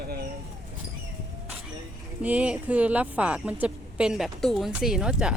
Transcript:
นี่คือรับฝากมันจะเป็นแบบตู้จั่งซี้เนาะจ้ะ